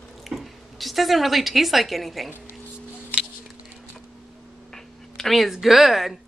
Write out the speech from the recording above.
It just doesn't really taste like anything. I mean, it's good.